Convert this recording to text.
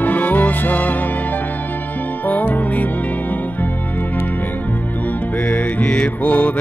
Nebulosa, ómnibus, en tu pellejo.